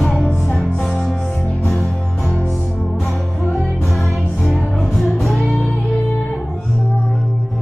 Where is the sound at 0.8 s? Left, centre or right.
Centre.